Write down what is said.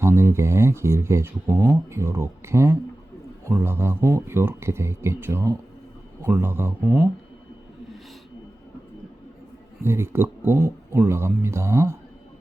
가늘게 길게 해주고 요렇게 올라가고 요렇게 돼 있겠죠. 올라가고 내리 끄고 올라갑니다.